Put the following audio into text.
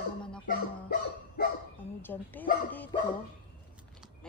Naman ako ano dyan. Pero dito,